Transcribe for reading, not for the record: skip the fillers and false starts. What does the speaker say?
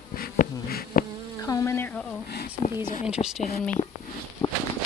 Comb in there. Uh-oh, some bees are interested in me.